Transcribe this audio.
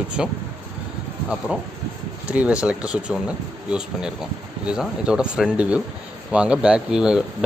சுவிட்சும் அப்புறம் 3 வே செலக்டர் சுவிட்ச் ஒன்று யூஸ் பண்ணியிருக்கோம். இதுதான் இதோட ஃப்ரண்ட் வியூ. வாங்க பேக் வியூ.